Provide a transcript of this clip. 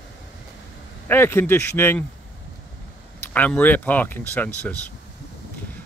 Air conditioning and rear parking sensors.